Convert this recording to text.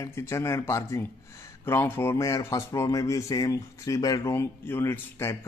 Kitchen and parking ground floor में और first floor में भी same 3 bedroom units type.